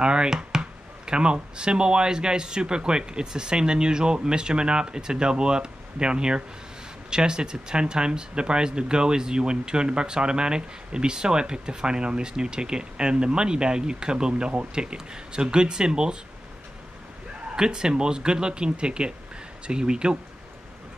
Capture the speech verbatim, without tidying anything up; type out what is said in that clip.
All right, come on. Symbol-wise, guys, super quick. It's the same than usual. Mister Monop, it's a double up down here. Chest, it's a ten times the price. The go is you win two hundred bucks automatic. It'd be so epic to find it on this new ticket. And the money bag, you kaboom the whole ticket. So good symbols. Good symbols, good looking ticket. So here we go.